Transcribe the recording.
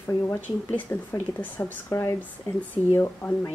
For your watching. Please don't forget to subscribe and see you on my